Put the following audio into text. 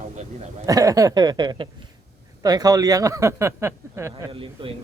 เอาเงินที่ไหนไว้ ตอนเขาเลี้ยง ให้เลี้ยงตัวเอง